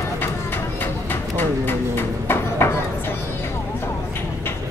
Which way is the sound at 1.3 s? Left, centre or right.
Left.